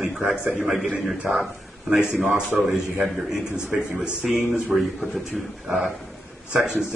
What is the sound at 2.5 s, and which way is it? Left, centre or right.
A man's voice, centre.